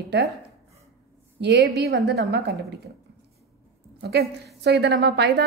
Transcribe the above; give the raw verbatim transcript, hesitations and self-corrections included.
Metre AB வந்து நம்ம கண்டுபிடிக்கணும். ஓகே, ஸோ இதை நம்ம பைதா.